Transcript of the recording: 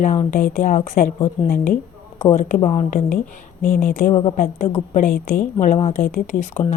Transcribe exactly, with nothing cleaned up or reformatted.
ఇలా ఉంటే అయితే ఆకు సరిపోతుందండి, కూరకి బాగుంటుంది. నేనైతే ఒక పెద్ద గుప్పెడైతే ములమాకు అయితే తీసుకున్నాను.